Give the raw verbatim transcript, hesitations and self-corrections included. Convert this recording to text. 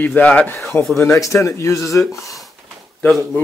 Leave that. Hopefully the next tenant uses it, doesn't move.